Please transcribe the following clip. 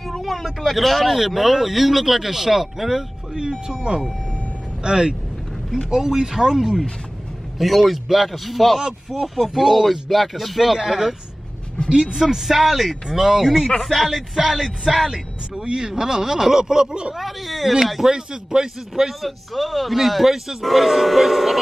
You the one looking like a shark, Get out of here, bro. Nigga. You look like a shark, nigga. What are you talking about? Hey, you always hungry. You always black as fuck. You love 4 for 4. You always black as fuck, nigga. Eat some salad. No. You need salad, salad, salad. Hello, hello. Pull up, pull up, pull up. You need braces, braces, braces. Good, you need braces, braces, braces.